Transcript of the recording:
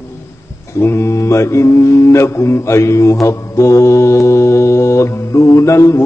ثم إنكم أيها الضالون.